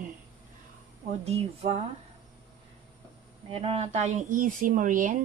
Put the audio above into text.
O diba? Meron na tayong easy merienda.